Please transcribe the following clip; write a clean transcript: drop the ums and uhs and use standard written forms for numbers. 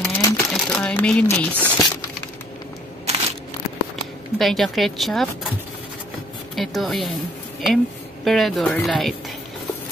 And ito ay mayonnaise. Tayo dyan ketchup. Ito, ayan. Emperador Light.